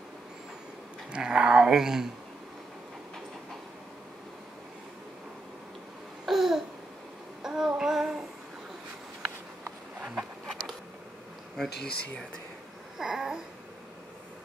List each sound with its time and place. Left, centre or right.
1.1 s speech: centre
6.2 s babbling: centre
7.4 s child singing: centre
9.9 s a sound: right
10.5 s a sound: centre
11.5 s speech: centre
12.9 s babbling: centre